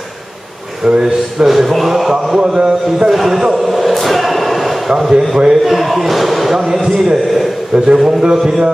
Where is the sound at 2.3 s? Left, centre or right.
Right.